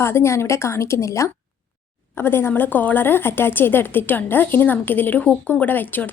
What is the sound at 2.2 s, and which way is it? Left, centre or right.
Speech, left.